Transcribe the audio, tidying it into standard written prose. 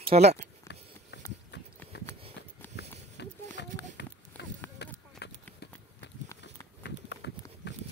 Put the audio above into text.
Sala.